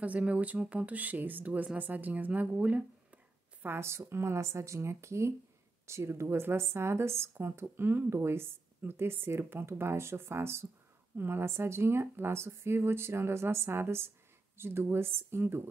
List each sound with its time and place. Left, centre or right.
0.0 s speech: centre
3.6 s speech: right